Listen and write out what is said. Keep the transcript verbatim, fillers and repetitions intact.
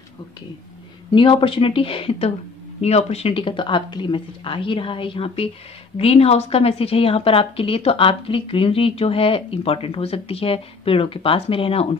Okay, new opportunity, तो new opportunity का तो आपके लिए मैसेज आ ही रहा है। यहाँ पे ग्रीन हाउस का मैसेज है यहाँ पर आपके लिए, तो आपके लिए ग्रीनरी जो है इंपॉर्टेंट हो सकती है, पेड़ों के पास में रहना, उन।